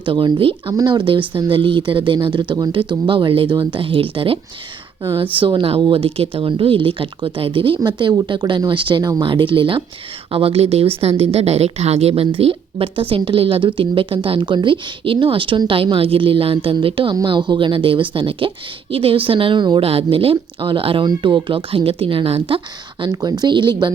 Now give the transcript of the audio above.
ತೊಗೊಂಡ್ವಿ. ಅಮ್ಮನವ್ರ ದೇವಸ್ಥಾನದಲ್ಲಿ ಈ ಥರದ್ದೇನಾದರೂ ತೊಗೊಂಡ್ರೆ ತುಂಬ ಒಳ್ಳೆಯದು ಅಂತ ಹೇಳ್ತಾರೆ. ಸೊ ನಾವು ಅದಕ್ಕೆ ತಗೊಂಡು ಇಲ್ಲಿ ಕಟ್ಕೋತಾ ಇದ್ದೀವಿ. ಮತ್ತು ಊಟ ಕೂಡ ಅಷ್ಟೇ ನಾವು ಮಾಡಿರಲಿಲ್ಲ. ಆವಾಗಲೇ ದೇವಸ್ಥಾನದಿಂದ ಡೈರೆಕ್ಟ್ ಹಾಗೆ ಬಂದ್ವಿ. ಬರ್ತಾ ಸೆಂಟ್ರಲ್ಲಿ ಎಲ್ಲಾದರೂ ತಿನ್ನಬೇಕಂತ ಅಂದ್ಕೊಂಡ್ವಿ. ಇನ್ನೂ ಅಷ್ಟೊಂದು ಟೈಮ್ ಆಗಿರಲಿಲ್ಲ ಅಂತಂದ್ಬಿಟ್ಟು ಅಮ್ಮ ಹೋಗೋಣ ದೇವಸ್ಥಾನಕ್ಕೆ, ಈ ದೇವಸ್ಥಾನನೂ ನೋಡಾದಮೇಲೆ ಆಲ್ ಅರೌಂಡ್ 2 ಓ ಕ್ಲಾಕ್ ಹಾಗೆ ತಿನ್ನೋಣ ಅಂತ ಅಂದ್ಕೊಂಡ್ವಿ. ಇಲ್ಲಿಗೆ ಬಂದು.